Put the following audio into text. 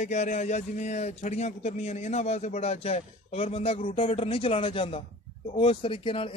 کہہ رہیا، جاں جیویں ایہہ چھڑیاں کترنیاں نیں، ایہناں واسطے بڑا اچھا ہے۔ اگر بندہ روٹاویٹر نہیں چلاؤنا چاہندا تے اوہ اس طریقے نال۔